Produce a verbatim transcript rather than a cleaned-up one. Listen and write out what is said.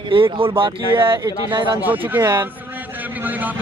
एक बॉल बाकी है, नवासी रन हो चुके हैं।